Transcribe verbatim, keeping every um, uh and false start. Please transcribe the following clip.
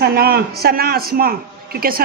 सना सना अस्मा, क्योंकि।